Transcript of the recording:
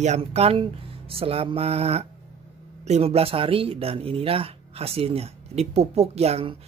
Diamkan selama 15 hari dan inilah hasilnya. Jadi pupuk yang